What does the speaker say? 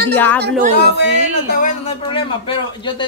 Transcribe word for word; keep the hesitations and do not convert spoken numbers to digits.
Diablo. Está bueno, está bueno, no hay problema. Pero yo te